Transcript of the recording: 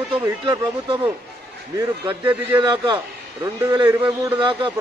Hitler ప్రభుత్వము మీరు గద్దె దిగేదాకా 2023 దాకా.